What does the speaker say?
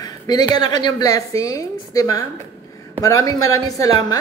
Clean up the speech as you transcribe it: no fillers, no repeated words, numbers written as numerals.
Binigyan na kanyang blessings, di ba? Maraming maraming salamat.